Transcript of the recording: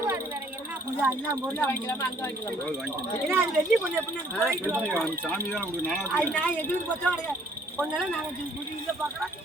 இது எல்லாம் பொருள். ஏன்னா அது வெள்ளி பொண்ணு எப்படின்னு அது போயிட்டு சாமி தான் கொடுக்கு. நானா அது நான் எங்களுக்கு பத்திரம் கிடையாது. பொண்ணெல்லாம் நாங்கள் குடி இல்லை பார்க்குறோம்.